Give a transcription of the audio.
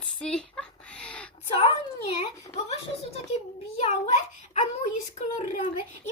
Co? Nie, bo wasze są takie białe, a mój jest kolorowy. I